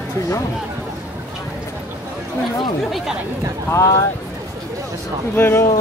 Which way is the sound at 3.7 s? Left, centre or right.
Left.